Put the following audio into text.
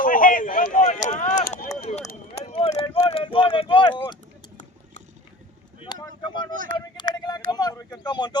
Hey, come on, yaar. Well ball, well ball, well ball, well ball. Come on, come on, one more wicket எடுக்கலாம், come on. Come on.